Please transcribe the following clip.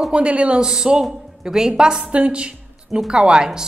Quando ele lançou, eu ganhei bastante no Kwai.